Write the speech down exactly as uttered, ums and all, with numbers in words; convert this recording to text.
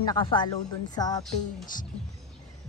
Naka-follow dun sa page.